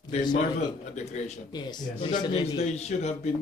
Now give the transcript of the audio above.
They marveled at the creation. Yes. So that means they should have been.